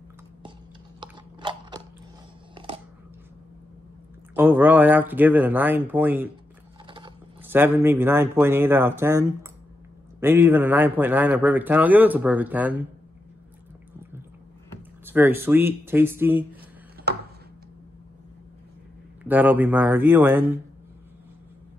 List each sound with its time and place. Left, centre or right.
1.0 s crunch: centre
2.5 s a sound: centre
4.4 s a man's voice: centre
15.0 s speech: centre
19.2 s a man's voice: centre